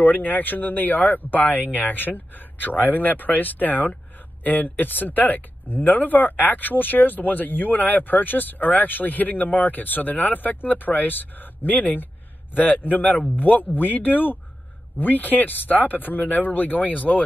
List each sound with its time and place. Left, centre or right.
0.0 s speech: left